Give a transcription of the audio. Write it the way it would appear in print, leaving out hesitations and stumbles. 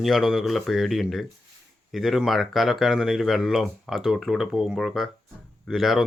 ചാടുമെന്നൊക്കെയുള്ള പേടിയുണ്ട്. ഇതൊരു മഴക്കാലമൊക്കെ ആണെന്നുണ്ടെങ്കിൽ വെള്ളം ആ തോട്ടിലൂടെ പോകുമ്പോഴൊക്കെ ഇതിലേറെ.